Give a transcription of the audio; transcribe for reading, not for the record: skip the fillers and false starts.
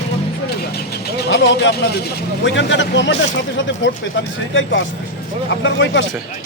ভালো হবে আপনাদের। ওইখান থেকে একটা কমান্ডের সাথে সাথে ফুটবে, তাহলে সেইটাই তো আসবে আপনার ওই পাশে।